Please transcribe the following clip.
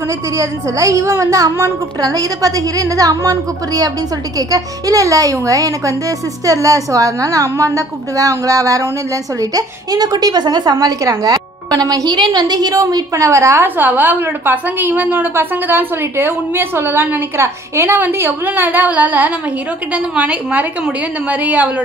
தெரியாதுன்னு சொல்ல இவன் வந்து அம்மான்னு கூப்பிட்றாங்க. இதை பார்த்த ஹீரோ என்னது அம்மான்னு கூப்பிடுறியே அப்படின்னு சொல்லிட்டு கேட்க, இல்லை இல்லை இவங்க எனக்கு வந்து சிஸ்டர்ல, ஸோ அதனால நான் அம்மான்னு தான் கூப்பிடுவேன் அவங்கள, வேற ஒன்றும் இல்லைன்னு சொல்லிட்டு இந்த குட்டி பசங்க சமாளிக்கிறாங்க. இப்போ நம்ம ஹீரோயின் வந்து ஹீரோ மீட் பண்ண வரா. ஸோ அவ அவளோட பசங்க இவனோட பசங்க தான் சொல்லிட்டு உண்மையை சொல்லலாம்னு நினைக்கிறா. ஏன்னா வந்து எவ்வளோ நாள் தான் அவளால் நம்ம ஹீரோ கிட்ட இருந்து மறைக்க முடியும் இந்த மாதிரி அவளோட.